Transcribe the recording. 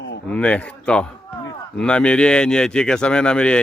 Ніхто. Намірення, тільки саме намірення.